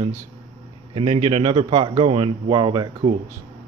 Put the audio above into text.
And then get another pot going while that cools.